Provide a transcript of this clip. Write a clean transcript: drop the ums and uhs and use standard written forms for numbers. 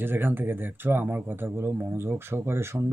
যেখান থেকে দেখছো আমার কথাগুলো মনোযোগ সহকারে শুনবে।